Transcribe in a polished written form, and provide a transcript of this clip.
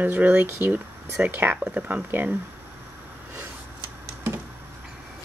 It was really cute. It's a cat with a pumpkin.